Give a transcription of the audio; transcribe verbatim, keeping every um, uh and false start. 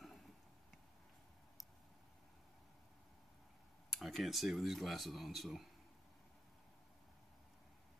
I can't see it with these glasses on, so.